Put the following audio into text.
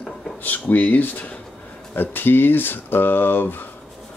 Squeezed a tease of